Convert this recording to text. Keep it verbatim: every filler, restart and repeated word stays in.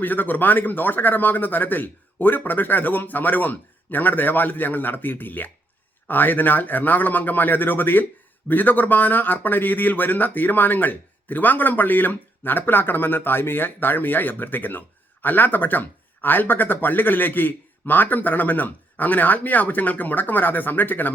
വിശുദ്ധ കുർബാനയ്ക്കും ദോഷകരമാകുന്ന തരത്തിൽ ഒരു പ്രതിഷേധവും സമരവും ഞങ്ങളുടെ ദേവാലയത്തിൽ ഞങ്ങൾ നടത്തിയിട്ടില്ല. ആയതിനാൽ എറണാകുളം അങ്കമാലി അതിരൂപതയിൽ വിശുദ്ധ കുർബാന അർപ്പണ രീതിയിൽ വരുന്ന തീരുമാനങ്ങൾ തിരുവാങ്കുളം പള്ളിയിലും നടപ്പിലാക്കണമെന്ന് താഴ്മയായി താഴ്മയായി അഭ്യർത്ഥിക്കുന്നു. അല്ലാത്ത പക്ഷം അയൽപ്പക്കത്തെ പള്ളികളിലേക്ക് മാറ്റം തരണമെന്നും അങ്ങനെ ആത്മീയ ആവശ്യങ്ങൾക്ക് മുടക്കം വരാതെ സംരക്ഷിക്കണം.